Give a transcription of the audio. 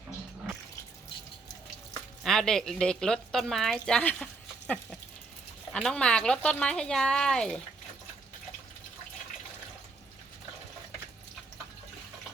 เอาเด็กเด็กรดต้นไม้จ้า อ่ะน้องหมากรดต้นไม้ให้ยาย